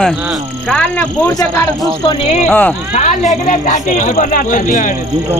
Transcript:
కాళ్ళ బూడిద కాడ చూసుకొని కాళ్ళు ఎగలేసి అటు ఇటు కొన్నాడు.